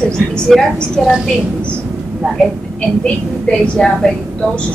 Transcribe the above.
Η σειρά της κερατίνης ενδείκνυται για περιπτώσεις.